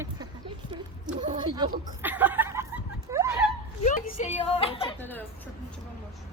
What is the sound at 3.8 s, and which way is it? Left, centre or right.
A woman's voice, centre.